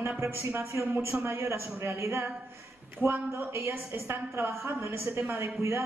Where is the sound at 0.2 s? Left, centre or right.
Right.